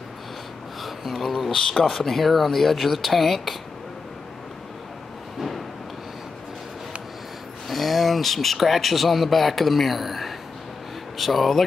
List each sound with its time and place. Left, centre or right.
0.8 s a sound: centre
1.2 s speech: centre
1.5 s speech: left
2.0 s speech: centre
7.6 s speech: centre